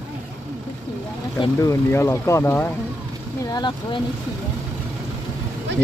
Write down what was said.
Tshav ntuj nws yuav los koj ntag.